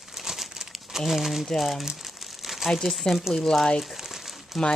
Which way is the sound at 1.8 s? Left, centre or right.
Centre.